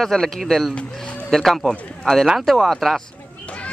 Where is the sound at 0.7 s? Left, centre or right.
Left.